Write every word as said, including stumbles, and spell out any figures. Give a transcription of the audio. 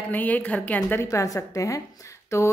नहीं, ये घर के अंदर ही पहन सकते हैं। तो।